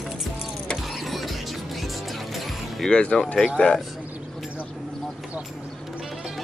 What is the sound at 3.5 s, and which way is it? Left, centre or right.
Speech, centre.